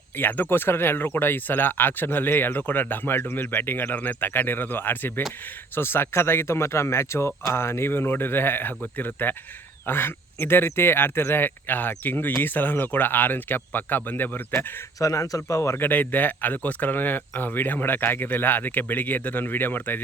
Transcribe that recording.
ಅದಕ್ಕೋಸ್ಕರನೇ ಎಲ್ಲರೂ ಕೂಡ ಈ ಸಲ ಆಕ್ಷನಲ್ಲಿ ಎಲ್ಲರೂ ಕೂಡ ಡಮಾಲ್ ಡುಮಿಲ್ ಬ್ಯಾಟಿಂಗ್ ಆರ್ಡರ್ನೇ ತಗೊಂಡಿರೋದು RCB. So ಸಖತ್ತಾಗಿತ್ತು ಮಾತ್ರ ಮ್ಯಾಚು. ನೀವು ನೋಡಿದರೆ ಗೊತ್ತಿರುತ್ತೆ. ಇದೇ ರೀತಿ ಆಡ್ತಿದ್ರೆ ಕಿಂಗು ಈ ಸಲನೂ ಕೂಡ ಆರೆಂಜ್ ಕ್ಯಾಪ್ ಪಕ್ಕ ಬಂದೇ ಬರುತ್ತೆ. ಸೊ ನಾನು ಸ್ವಲ್ಪ ಹೊರ್ಗಡೆ ಇದ್ದೆ, ಅದಕ್ಕೋಸ್ಕರನೇ ವೀಡಿಯೋ ಮಾಡೋಕ್ಕಾಗಿರಲಿಲ್ಲ. ಅದಕ್ಕೆ ಬೆಳಿಗ್ಗೆ ಎದ್ದು ನಾನು ವೀಡಿಯೋ ಮಾಡ್ತಾಯಿದ್ದೀನಿ.